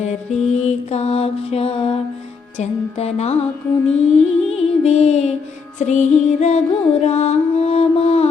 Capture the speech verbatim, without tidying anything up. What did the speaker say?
పుండరీకాక్ష చెంత నాకు నీవే శ్రీ రఘురామ.